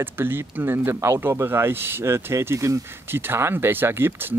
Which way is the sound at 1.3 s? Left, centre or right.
Right.